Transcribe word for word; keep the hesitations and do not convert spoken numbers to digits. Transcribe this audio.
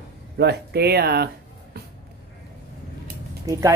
Rồi cái uh, cái cây.